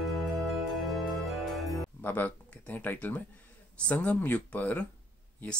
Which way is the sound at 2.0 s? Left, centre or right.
Left.